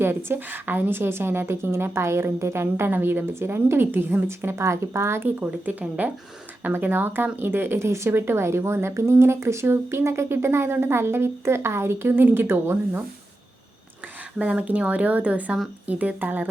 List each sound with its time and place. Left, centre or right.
0.0 s a woman's voice: right
2.9 s a woman's voice: right
5.7 s a woman's voice: right
8.1 s speech: right
14.3 s speech: right